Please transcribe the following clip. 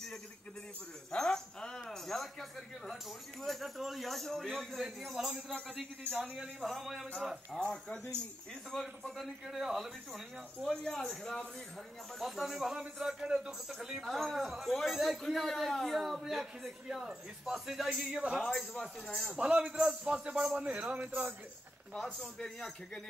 गदड़ी पर। हैं? हां। यार, क्या करिए भला, टोलिए? तू एक टोलिया जो। मेरी बेटियां भला मित्रा कदी किते जानियां नहीं भला मोया मित्रा। हां, कदी नहीं। इस वक्त पता नहीं केड़े हाल विच होनियां। कोई हाल खराब नहीं, खरियां। पता नहीं भला मित्रा केड़े दुख तकलीफ च होनियां भला। कोई दुख नहीं। देखिया, देखिया, अपनी अक्खी देखिया। इस पासे जाइए ये भला। हां, इस पासे जाया। भला मित्रा, इस पासे बड़ा न्हेरा मित्रा अग्गे। बस हुण तेरियां अक्खां अग्गे।